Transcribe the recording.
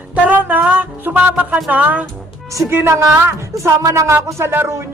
Tara na, sumama ka na. Sige na nga, sasama na nga ako sa laro.